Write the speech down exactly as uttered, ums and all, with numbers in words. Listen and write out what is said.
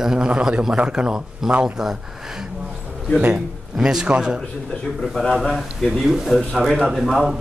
No, no, no, diu Menorca no, Malta. Bé, Jo tinc, tinc més coses. Una presentació preparada que diu "El saber la de mal.